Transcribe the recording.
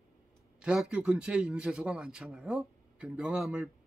대학교 근처에 인쇄소가 많잖아요. 그 명함을